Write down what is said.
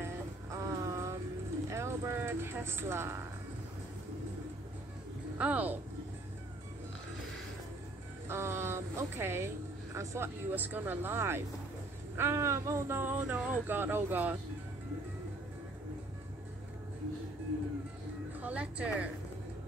Albert Tesla. Oh. Okay. I thought he was gonna live. Oh no, oh no, oh god, oh god. Collector.